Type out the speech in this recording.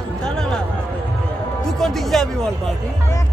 তুই কোন দিকে যাবি বল?